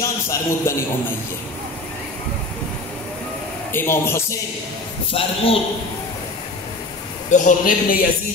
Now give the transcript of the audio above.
فرمود بنی امیه. امام حسین فرمود به حر ابن یزید.